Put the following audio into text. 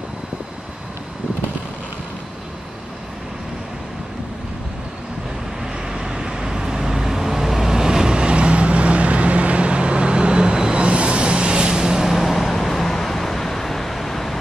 (no speech)